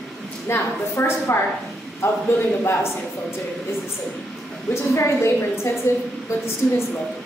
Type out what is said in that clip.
Now, the first part of building a biosand filter is the sieve, which is very labor intensive, but the students love it.